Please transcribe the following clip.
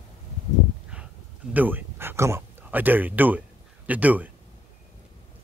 Do it. Come on. I dare you. Do it. Just do it.